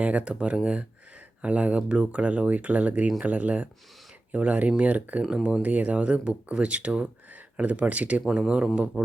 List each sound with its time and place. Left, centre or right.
0.0 s speech: right
5.2 s speech: right
8.3 s speech: centre